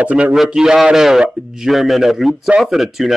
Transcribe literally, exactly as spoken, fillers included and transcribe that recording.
Ultimate Rookie Auto, German Rubtsov at a two.